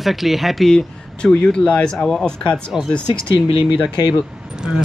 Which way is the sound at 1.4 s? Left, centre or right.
Centre.